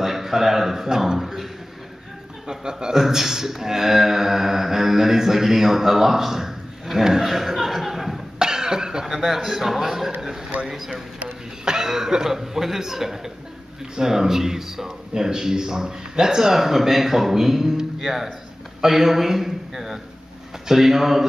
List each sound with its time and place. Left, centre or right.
0.0 s a man's voice: centre
1.2 s a man's voice: centre
2.4 s speech: centre
8.4 s cough: centre
9.0 s speech: centre
10.5 s speech: right
11.6 s a man's voice: centre